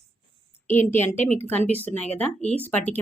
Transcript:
ఏంటి అంటే మీకు కనిపిస్తున్నాయి కదా ఈ స్ఫటిక.